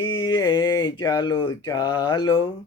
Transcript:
ચાલો ચાલો.